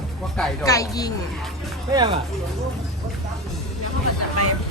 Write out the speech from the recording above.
ว่าไก่ดอก ไก่ยิง ไม่ยังอ่ะ แล้วเขาก็จะไป